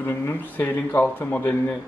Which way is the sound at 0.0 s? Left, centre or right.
Left.